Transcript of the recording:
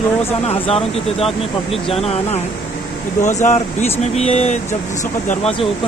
रोज़ाना हज़ारों की तादाद में पब्लिक जाना आना है। तो 2020 में भी ये जब जिस वक्त दरवाजे ओपन।